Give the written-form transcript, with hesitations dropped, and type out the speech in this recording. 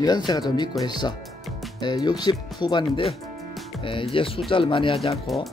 연세가 좀 있고 해서 60 후반인데요. 이제 숫자를 많이 하지 않고.